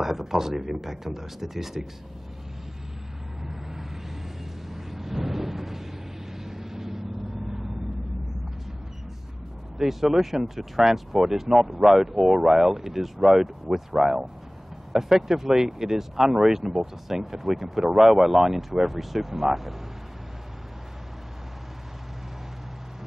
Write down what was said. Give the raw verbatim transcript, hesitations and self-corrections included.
Have a positive impact on those statistics. The solution to transport is not road or rail, it is road with rail. Effectively, it is unreasonable to think that we can put a railway line into every supermarket.